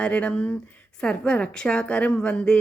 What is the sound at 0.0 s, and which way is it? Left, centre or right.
A woman's voice, left.